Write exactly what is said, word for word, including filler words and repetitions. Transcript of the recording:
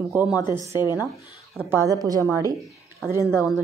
ಗೋಮಾತೆ ಸೇವೆನ ಅದು ಪಾದ ಪೂಜೆ ಮಾಡಿ ಅದರಿಂದ ಒಂದು.